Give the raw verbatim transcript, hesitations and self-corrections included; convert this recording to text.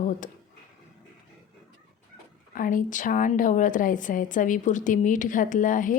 आहोत आणि छान ढवळत राहायचं आहे. चवीपुरती मीठ घातलं आहे.